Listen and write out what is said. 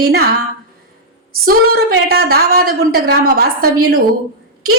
సూళ్లూరుపేట దావాదగుంట గ్రామ వాస్తవ్యులు.